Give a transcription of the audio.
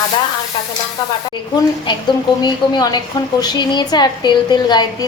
আদা আর কাঁচা লঙ্কা বাটা। দেখুন একদম কমিয়ে কমিয়ে অনেকক্ষণ কষিয়ে নিয়েছে, আর তেল তেল গায়ে দিয়ে।